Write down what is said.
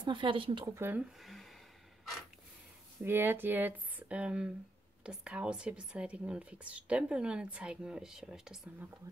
Erstmal fertig mit Ruppeln. Werde jetzt das Chaos hier beseitigen und fix stempeln und dann zeigen wir euch das nochmal kurz.